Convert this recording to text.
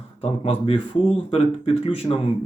Tank must be full перед підключенням.